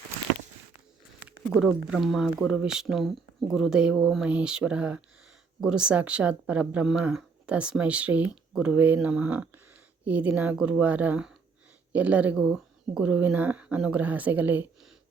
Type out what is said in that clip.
ಗುರು ಬ್ರಹ್ಮ ಗುರು ವಿಷ್ಣು ಗುರುದೇವೋ ಮಹೇಶ್ವರ, ಗುರು ಸಾಕ್ಷಾತ್ ಪರಬ್ರಹ್ಮ ತಸ್ಮೈ ಶ್ರೀ ಗುರುವೇ ನಮಃ. ಈ ದಿನ ಗುರುವಾರ, ಎಲ್ಲರಿಗೂ ಗುರುವಿನ ಅನುಗ್ರಹ ಸಿಗಲಿ.